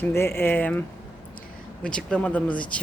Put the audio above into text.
Şimdi vıcıklamadığımız için.